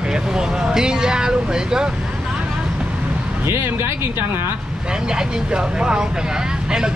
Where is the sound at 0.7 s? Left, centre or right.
Centre.